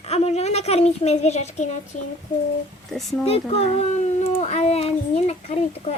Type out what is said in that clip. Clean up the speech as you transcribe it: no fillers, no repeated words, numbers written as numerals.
A możemy nakarmić moje zwierzaczki na odcinku? To jest nudne. Tylko, no, ale nie nakarmić, tylko.